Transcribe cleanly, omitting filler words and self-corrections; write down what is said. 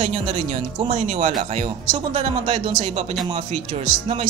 Inyo na rin yun kung maniniwala kayo. So punta naman tayo doon sa iba pa niyang mga features na may